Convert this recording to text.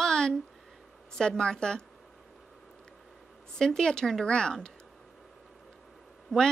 One," said Martha. Cynthia turned around.